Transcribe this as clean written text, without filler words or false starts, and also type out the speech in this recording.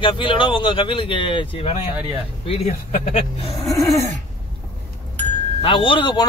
கபிலோட உங்க கபிலுக்கு வேணாம் வீடியோ. நான் ஊருக்கு போன.